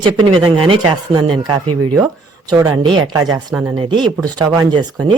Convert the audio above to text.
చెప్పిన విధంగానే చేస్తున్నాను నేను కాఫీ వీడియో. చూడండి ఎట్లా చేస్తున్నాను అనేది. ఇప్పుడు స్టవ్ ఆన్ చేసుకొని